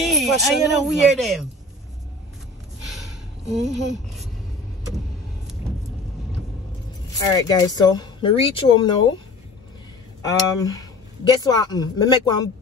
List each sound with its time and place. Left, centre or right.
0.0 s speech: centre
2.8 s snort: centre
3.4 s speech: right
3.9 s speech: centre
7.2 s speech: centre
10.2 s speech: centre